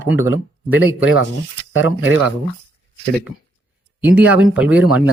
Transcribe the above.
பூண்டுகளும் விலை குறைவாகவும் தரம் நிறைவாகவும் கிடைக்கும். இந்தியாவின் பல்வேறு மாநில.